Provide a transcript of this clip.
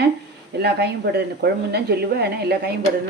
எல்லா காயும் போடுறது இந்த குழம்புன்னு தான் சொல்லுவேன். ஆனால் எல்லா காயும் போடுறது.